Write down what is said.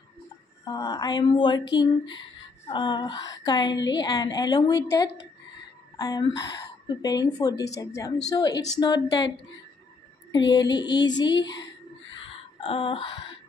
I am working currently, and along with that I am preparing for this exam. So it's not that really easy.